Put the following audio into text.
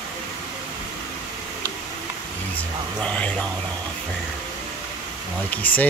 These are right on off there. Like he said.